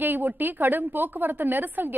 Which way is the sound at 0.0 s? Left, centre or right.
Right.